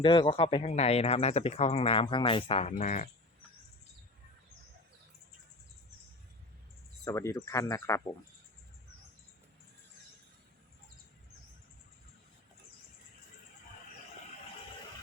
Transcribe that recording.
เดอร์ก็เข้าไปข้างในนะครับ น่าจะไปเข้าห้องน้ำข้างในศาลนะฮะ สวัสดีทุกท่านนะครับผม